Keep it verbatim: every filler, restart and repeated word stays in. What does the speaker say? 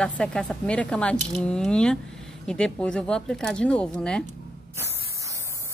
Pra secar essa primeira camadinha e depois eu vou aplicar de novo, né?